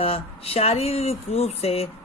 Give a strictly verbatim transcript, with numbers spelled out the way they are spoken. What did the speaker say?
शारीरिक रूप से।